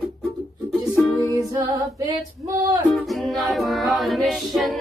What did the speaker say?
Just squeeze a bit more. Tonight we're on a mission.